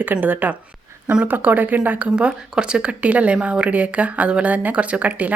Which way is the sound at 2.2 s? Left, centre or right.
Centre.